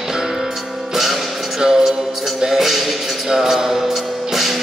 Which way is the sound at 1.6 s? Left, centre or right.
Centre.